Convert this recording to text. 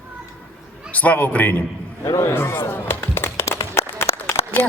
Слава Україні!